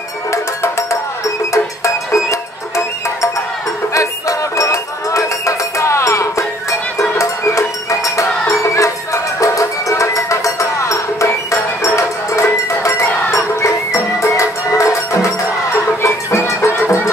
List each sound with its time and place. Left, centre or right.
0.3 s music: left
3.9 s music: left